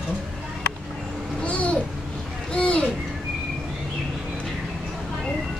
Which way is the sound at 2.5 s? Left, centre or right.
Left.